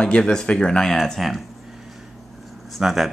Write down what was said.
I give this figure a 9 out of 10. It's not that